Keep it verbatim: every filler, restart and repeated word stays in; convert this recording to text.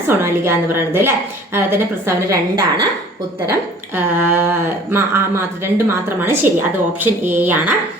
സൊണാലിക എന്ന് പറയുന്നത് അല്ലേ? തന്നെ പ്രസ്താവന രണ്ടാണ് ഉത്തരം. ആ, മാത്രം രണ്ട് മാത്രമാണ് ശരി. അത് ഓപ്ഷൻ എ ആണ്.